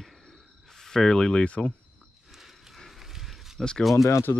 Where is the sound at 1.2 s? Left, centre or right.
Left.